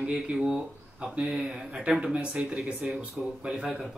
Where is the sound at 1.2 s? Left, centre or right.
Centre.